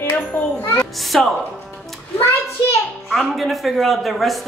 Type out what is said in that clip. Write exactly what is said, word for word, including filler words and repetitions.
Ample. So, My chick. I'm gonna figure out the rest.